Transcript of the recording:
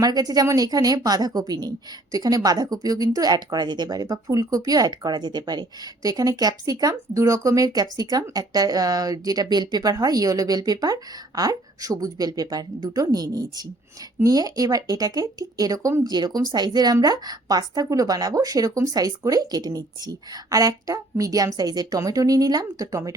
আমার কাছে যেমন এখানে বাঁধাকপি নেই, তো এখানে বাঁধাকপিও কিন্তু অ্যাড করা যেতে পারে বা ফুলকপিও অ্যাড করা যেতে পারে। তো এখানে ক্যাপসিকাম, দু রকমের ক্যাপসিকাম, একটা যেটা বেল পেপার হয়, yellow bell paper আর সবুজ বেল পেপার, দুটো নিয়ে নিয়েছি। নিয়ে এবার এটাকে ঠিক এরকম যেরকম সাইজের আমরা পাস্তাগুলো বানাবো সেরকম সাইজ করেই কেটে নিচ্ছি। আর একটা মিডিয়াম সাইজের টমেটো নিয়ে নিলাম। তো টমেটো।